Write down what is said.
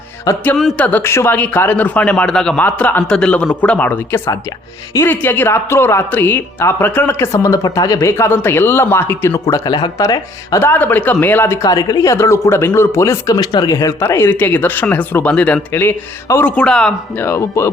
ಅತ್ಯಂತ ದಕ್ಷವಾಗಿ ಕಾರ್ಯನಿರ್ವಹಣೆ ಮಾಡಿದಾಗ ಮಾತ್ರ ಅಂಥದ್ದೆಲ್ಲವನ್ನು ಕೂಡ ಮಾಡೋದಕ್ಕೆ ಸಾಧ್ಯ. ಈ ರೀತಿಯಾಗಿ ರಾತ್ರೋರಾತ್ರಿ ಆ ಪ್ರಕರಣಕ್ಕೆ ಸಂಬಂಧಪಟ್ಟ ಹಾಗೆ ಬೇಕಾದಂಥ ಎಲ್ಲ ಮಾಹಿತಿಯನ್ನು ಕೂಡ ಕಲೆ ಹಾಕ್ತಾರೆ. ಅದಾದ ಬಳಿಕ ಮೇಲಾಧಿಕಾರಿಗಳಿಗೆ, ಅದರಲ್ಲೂ ಕೂಡ ಬೆಂಗಳೂರು ಪೊಲೀಸ್ ಕಮಿಷನರ್ಗೆ ಹೇಳ್ತಾರೆ, ಈ ರೀತಿಯಾಗಿ ದರ್ಶನ್ ಹೆಸರು ಬಂದಿದೆ ಅಂತ ಹೇಳಿ. ಅವರು ಕೂಡ.